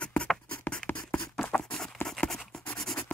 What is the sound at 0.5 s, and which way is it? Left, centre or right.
Writing, centre.